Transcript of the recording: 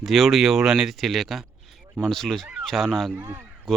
దేవుడు ఎవడు అనేది తెలియక మనుషులు చాలా.